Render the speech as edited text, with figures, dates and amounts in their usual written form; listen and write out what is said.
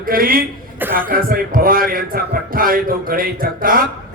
करी काकासाहेब पवार यांचा पठ्ठा आहे तो गणेश जगताप.